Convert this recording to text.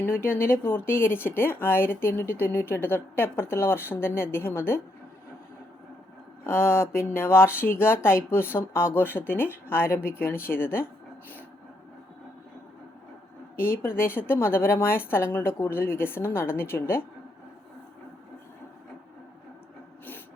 801 പൂർത്തീകരിച്ചിട്ട് 1892 തൊട്ടപ്പുറത്തുള്ള വർഷം തന്നെ അദ്ദേഹം അത് പിന്നെ വാർഷിക തൈപ്പൂസം ആഘോഷത്തിന് ആരംഭിക്കുകയാണ് ചെയ്തത്. ഈ പ്രദേശത്ത് മതപരമായ സ്ഥലങ്ങളുടെ കൂടുതൽ വികസനം നടന്നിട്ടുണ്ട്.